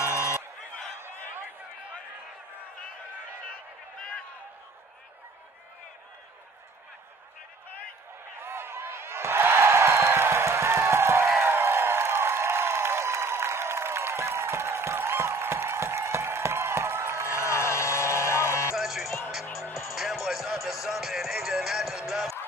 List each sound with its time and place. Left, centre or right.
0.0 s music: left
8.4 s music: right
11.4 s a sound: right
17.3 s a sound: left
18.8 s music: centre
19.6 s music: left
20.0 s music: centre